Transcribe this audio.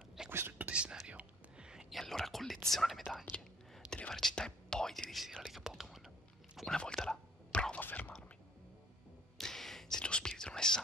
È questo il tuo desiderio? E allora colleziona le medaglie delle varie città e poi dirigiti alla Lega Pokémon. Una volta là, prova a fermarmi. Se il tuo spirito non è sano,